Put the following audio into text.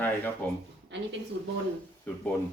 ช่ครับผม อันนี้เป็นสูตรบน สูตรบน